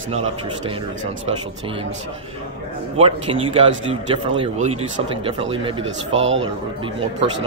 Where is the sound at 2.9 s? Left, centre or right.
Centre.